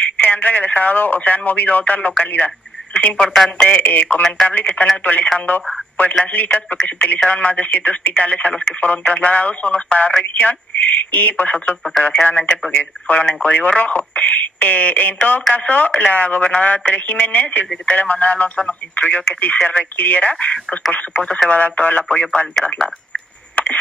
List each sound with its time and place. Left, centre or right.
0.0 s speech: left
2.3 s telephone: left
3.2 s speech: centre
3.6 s speech: left